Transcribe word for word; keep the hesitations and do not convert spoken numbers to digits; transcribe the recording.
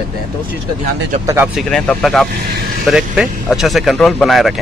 लेते हैं। तो उस चीज़ का ध्यान दें, जब तक आप सीख रहे हैं तब तक आप ब्रेक पे अच्छा से कंट्रोल बनाए रखें।